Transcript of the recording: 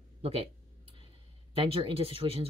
Look at venture into situations.